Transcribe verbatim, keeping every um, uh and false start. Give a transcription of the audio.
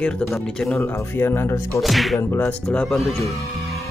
Tetap di channel Alfian underscore sembilan belas delapan tujuh.